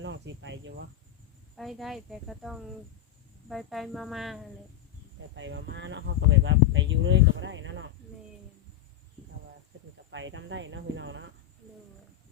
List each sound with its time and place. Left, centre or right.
0.0 s cricket: right
1.5 s speech: centre
5.3 s speech: right
10.1 s speech: right